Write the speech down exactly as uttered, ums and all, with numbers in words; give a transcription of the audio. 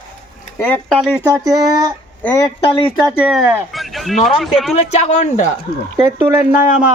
একটা লিস্ট আছে, একটা লিস্ট আছে। নরম তেঁতুলের চা কোনটা? তেঁতুলের নাই আমার।